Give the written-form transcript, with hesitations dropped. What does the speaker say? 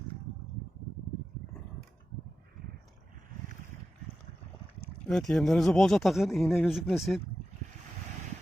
Evet, yemlerinizi bolca takın. İğne gözükmesin.